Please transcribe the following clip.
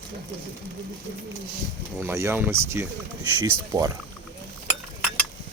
В наявності 6 пар.